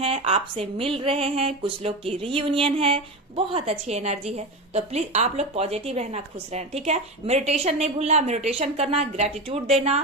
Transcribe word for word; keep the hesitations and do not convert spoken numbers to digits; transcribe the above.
आपसे मिल रहे हैं, कुछ लोग की रीयूनियन है, बहुत अच्छी एनर्जी है। तो प्लीज आप लोग पॉजिटिव रहना, खुश रहना, ठीक है। मेडिटेशन नहीं भूलना, मेडिटेशन करना, ग्रेटिट्यूड देना।